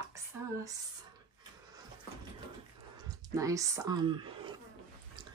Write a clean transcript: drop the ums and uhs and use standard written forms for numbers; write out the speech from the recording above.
Access. Nice.